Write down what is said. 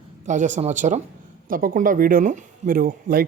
తాజా సమాచారం. తప్పకుండా వీడియోను మీరు లైక్.